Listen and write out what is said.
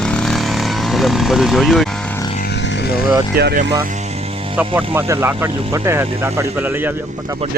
બધું જોયું. અને હવે અત્યારે એમાં સપોર્ટમાં છે લાકડીયું ઘટે હતી, લાકડીયું પહેલાં લઈ આવીએ ફટાફટ.